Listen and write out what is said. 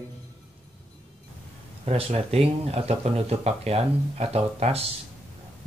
Resleting atau penutup pakaian atau tas.